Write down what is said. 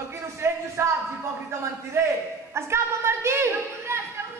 Soc innocent i ho saps, hipòcrita mentider! Escapa, Martí! No podràs, t'hauré.